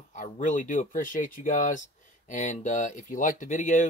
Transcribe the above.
I really do appreciate you guys. And if you like the video,